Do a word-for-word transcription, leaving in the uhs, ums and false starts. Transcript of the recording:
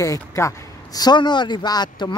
Sono arrivato.